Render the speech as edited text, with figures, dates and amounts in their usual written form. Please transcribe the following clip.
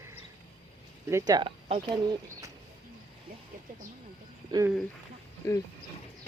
หรือจะเอาแค่นี้ เดี๋ยวเก็บใส่กระมังนั่น อืม อืม